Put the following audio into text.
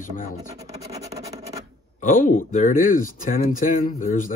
Mounds. Oh, there it is. 10 and 10. There's